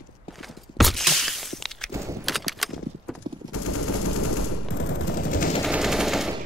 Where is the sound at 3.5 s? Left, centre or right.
Left.